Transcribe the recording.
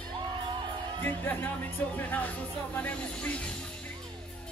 Get Dynamics Open House. What's up? My name is Pete.